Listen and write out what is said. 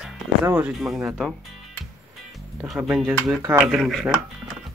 Założyć magneto. Trochę będzie zły kadr, myślę.